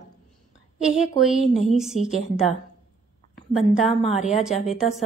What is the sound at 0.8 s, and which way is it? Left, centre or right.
Speech, centre.